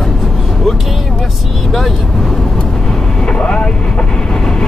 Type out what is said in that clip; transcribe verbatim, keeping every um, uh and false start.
Ok, merci, bye. Bye.